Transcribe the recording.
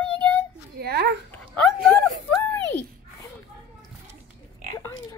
Again? Yeah. I'm not a furry! Your eyes